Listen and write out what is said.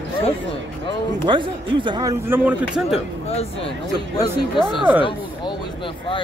He wasn't. He was the hot. He was the number one contender. He wasn't. No, he wasn't. Listen, Stumble's always been fire.